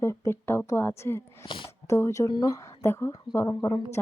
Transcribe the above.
পেটটাও তো আছে। তো ওই জন্য দেখো গরম গরম চা।